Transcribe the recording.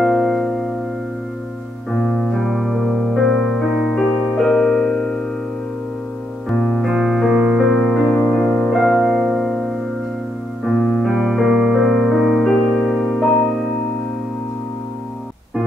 (no speech)